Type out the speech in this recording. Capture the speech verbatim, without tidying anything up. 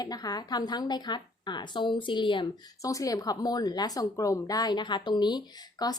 นะคะทำทั้งไดคัตทรงสี่เหลี่ยม ทรงสี่เหลี่ยมขอบมนและทรงกลมได้นะคะ ตรงนี้ก็